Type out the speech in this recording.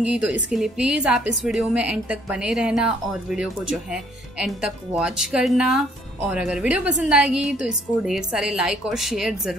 तो इसके लिए प्लीज़ आप इस वीडियो में एंड तक बने रहना और वीडियो को जो है एंड तक वॉच करना। और अगर वीडियो पसंद आएगी तो इसको ढेर सारे लाइक और शेयर ज़रूर।